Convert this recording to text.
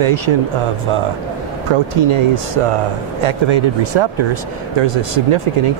Of proteinase activated receptors, there's a significant increase.